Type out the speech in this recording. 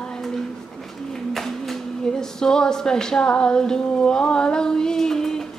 It's so special to all of we.